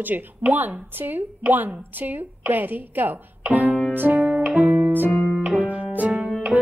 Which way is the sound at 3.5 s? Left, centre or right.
Right.